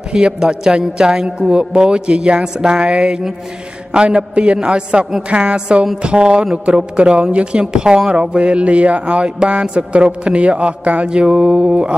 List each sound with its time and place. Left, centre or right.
0.1 s a man's voice: right
11.1 s a man's voice: right